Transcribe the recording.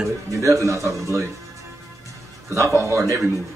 You're definitely not talking to Blade. Because I fought hard in every movie.